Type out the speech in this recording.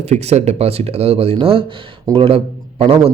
Fixed deposit, அதாவது பார்த்திங்கன்னா உங்களோட பணம் வந்து.